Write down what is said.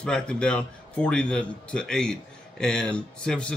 Smacked them down 40-8, and San Francisco.